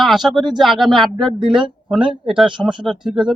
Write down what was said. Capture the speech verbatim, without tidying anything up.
আশা করি যে আগামী আপডেট দিলে ফোনে এটা সমস্যাটা ঠিক হয়ে যাবে।